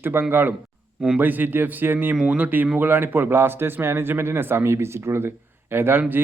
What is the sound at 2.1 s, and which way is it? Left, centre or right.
A man's voice, centre.